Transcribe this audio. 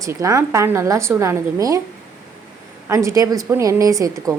வச்சுக்கலாம். பேன் நல்லா சூடானதுமே 5 table spoon எண்ணெயை சேர்த்துக்கோங்க.